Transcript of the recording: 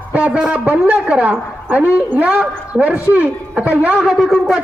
त्या जरा बंद करा. आणि या वर्षी आता या हळदी कुंकवाच्या.